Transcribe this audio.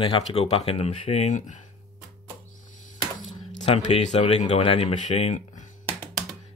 They have to go back in the machine. 10p's though, they can go in any machine.